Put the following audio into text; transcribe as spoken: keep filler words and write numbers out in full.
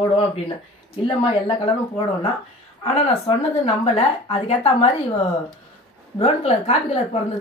போடும் அப்படின்னு. இல்லைம்மா எல்லா கலரும் போடும்னா. ஆனால் நான் சொன்னது நம்பலை. அதுக்கேற்ற மாதிரி brown colour coffee colour பிறந்தது.